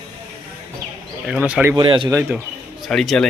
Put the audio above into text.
এখনো শাড়ি পরে আছো তাই তো? শাড়ি চ্যালেঞ্জ।